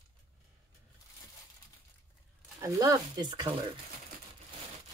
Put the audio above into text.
I love this color.